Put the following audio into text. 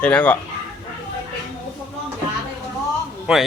เฮ็ดหยังก่อน เป็นหมูทดลองยาเลยบ่ลอง ไม่